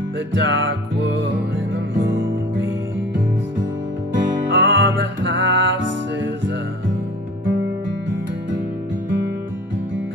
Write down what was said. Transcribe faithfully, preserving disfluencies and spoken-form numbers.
The dark wood and the moonbeams on the houses of.